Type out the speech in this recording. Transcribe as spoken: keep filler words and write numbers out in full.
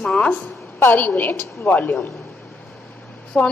Mass per unit volume. For